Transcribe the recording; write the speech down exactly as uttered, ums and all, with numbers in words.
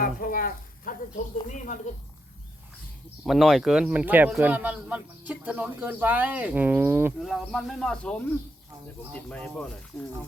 เพราะว่าถ้าจะถมตรงนี้มันก็ มันน้อยเกิน มันแคบเกิน มันมันชิดถนนเกินไป อืม เรามันไม่เหมาะสม เดี๋ยวผมติดไม้ให้พ่อหน่อย อืม